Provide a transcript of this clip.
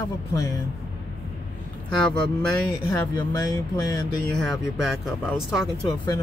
Have a plan. Have your main plan, then you have your backup. I was talking to a friend of